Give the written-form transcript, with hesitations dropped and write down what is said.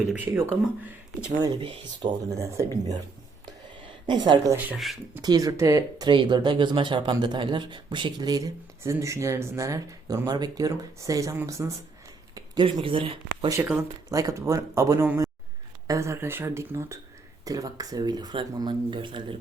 Öyle bir şey yok ama içime öyle bir his doldu nedense, bilmiyorum. Neyse arkadaşlar, teaser trailer'da gözüme çarpan detaylar bu şekildeydi. Sizin düşünceleriniz neler? Yorumlar bekliyorum. Siz heyecanlı mısınız? Görüşmek üzere. Hoşçakalın. Like atıp abone olmayı. Evet arkadaşlar, dipnot telif hakkı sebebiyle fragmandan görselleri.